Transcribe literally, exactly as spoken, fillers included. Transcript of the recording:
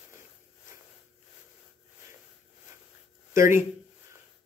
thirty.